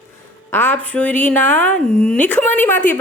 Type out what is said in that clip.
આપ શ્રીના નિખમનીમાંથી.